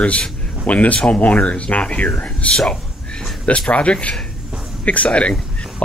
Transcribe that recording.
When this homeowner is not here. So this project, exciting.